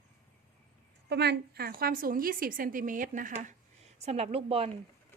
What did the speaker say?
ประมาณความสูง 20 เซนติเมตรนะคะ สำหรับลูกบอล